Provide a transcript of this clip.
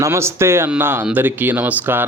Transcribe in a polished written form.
నమస్తే అన్న అందరికీ నమస్కారం.